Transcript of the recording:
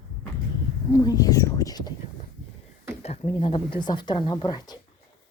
Ой, що хочеш, ти роби. Так, мені треба буде завтра набрати.